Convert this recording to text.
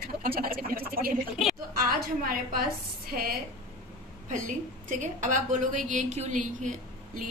तो आज हमारे पास है फल्ली, ठीक है। अब आप बोलोगे ये क्यों ली है?